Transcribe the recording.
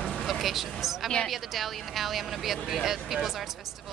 Locations. I'm going to be at the Deli in the Alley. I'm going to be at People's Arts Festival.